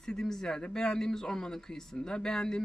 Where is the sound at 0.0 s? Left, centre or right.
Centre.